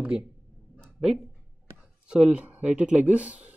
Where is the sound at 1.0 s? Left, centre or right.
Centre; by 3.5 s right.